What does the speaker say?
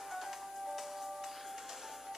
(no speech)